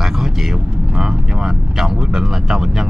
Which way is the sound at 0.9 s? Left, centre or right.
Centre.